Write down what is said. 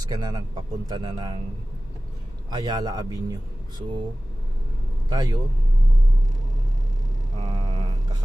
Ka na ng papunta na ng Ayala Avenue. So tayo.